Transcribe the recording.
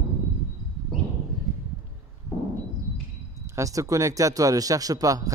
Reste connecté à toi, ne cherche pas.